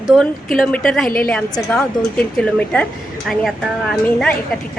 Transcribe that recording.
2 kilometre राहिलेले आहे आमचं गाव, 2-3 किलोमीटर. आणि आता आम्ही ना एका ठिकाणी.